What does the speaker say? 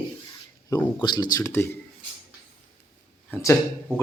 हो, कसलं चिडते. चल उघड.